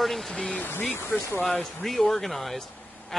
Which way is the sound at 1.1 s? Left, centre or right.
Left.